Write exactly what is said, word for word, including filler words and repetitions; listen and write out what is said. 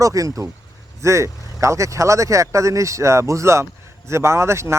কিন্তু যে কালকে খেলা দেখে একটা জিনিস বুঝলাম যে বাংলাদেশ না।